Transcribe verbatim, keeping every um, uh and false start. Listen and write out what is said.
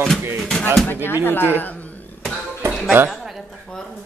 Ok, altri due minuti. La, bagnata la carta forno.